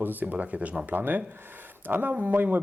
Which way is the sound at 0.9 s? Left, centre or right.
Right.